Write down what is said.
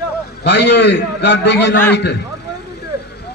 भाई ये गाड़ी की लाइट।